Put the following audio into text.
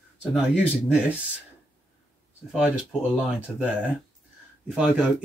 So now using this, so if I just put a line to there, if I go